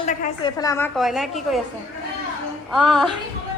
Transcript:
দেখাইছো, এইফালে আমাৰ কইনাই কি কৰি আছে। অঁ।